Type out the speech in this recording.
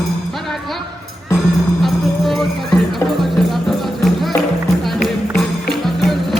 ขนาดครับ อับดุลมาเฉอับดุลมาเฉอับดุลมาเฉเฮ้ยแต่เด็กมาขึ้น